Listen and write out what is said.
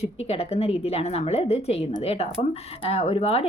ചുറ്റി കിടക്കുന്ന രീതിയിലാണ് നമ്മൾ ഇത് ചെയ്യുന്നത് കേട്ടോ. അപ്പം ഒരുപാട്.